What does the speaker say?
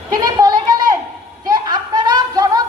তিনি বলে গেলেন যে আপনারা।